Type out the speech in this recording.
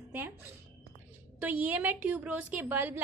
हैं। तो ये मैं ट्यूबरोज के बल्ब।